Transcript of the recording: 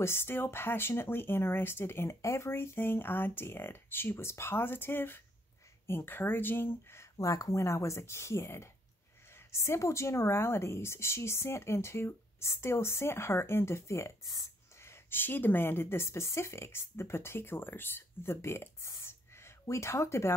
Was still passionately interested in everything I did. She was positive, encouraging, like when I was a kid. Simple generalities she still sent her into fits. She demanded the specifics, the particulars, the bits. We talked about